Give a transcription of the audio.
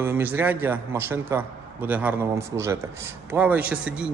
Міжряддя, машинка буде гарно вам служити. Плаваюче сидіння.